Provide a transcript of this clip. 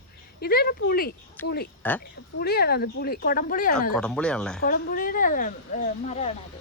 ഇതാണ് പുളി. പുളി. ഏ? പുളിയാണത്, പുളി, കൊടംപുളിയാണത്. കൊടംപുളിയാണല്ലേ? കൊടംപുളിയുടെ മരമാണത്.